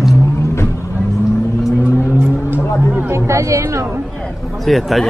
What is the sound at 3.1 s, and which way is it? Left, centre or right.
Speech, right.